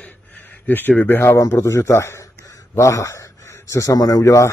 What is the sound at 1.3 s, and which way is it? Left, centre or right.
Speech, left.